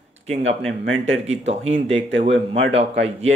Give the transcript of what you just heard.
king अपने mentor की तौहीन देखते हुए मर्डॉक का ये